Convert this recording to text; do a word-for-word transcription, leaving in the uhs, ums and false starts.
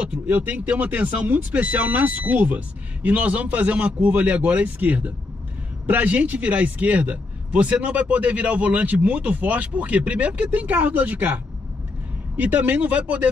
Eu tenho que ter uma atenção muito especial nas curvas. E nós vamos fazer uma curva ali agora à esquerda. Pra gente virar à esquerda, você não vai poder virar o volante muito forte, por quê? Primeiro porque tem carro do lado de cá. E também não vai poder